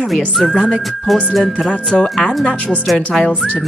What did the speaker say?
Various ceramic, porcelain, terrazzo, and natural stone tiles to